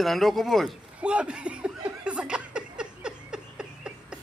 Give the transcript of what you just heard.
Naende okoboria. Wapi?